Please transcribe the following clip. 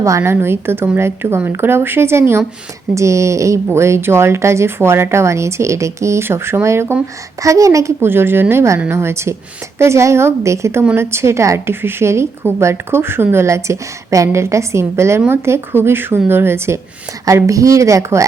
বানানোই। তো তোমরা একটু কমেন্ট করে অবশ্যই জানিও যে এই এই জলটা যে ফোয়ারাটা বানিয়েছে এটা কি সবসময় এরকম থাকে নাকি পুজোর জন্যই বানানো হয়েছে। তো যাই হোক, দেখে তো মনে হচ্ছে এটা আর্টিফিশিয়ালি খুব, বাট খুব সুন্দর লাগছে। প্যান্ডেলটা সিম্পলের মধ্যে খুবই সুন্দর হয়েছে। আর ভিড় দেখো।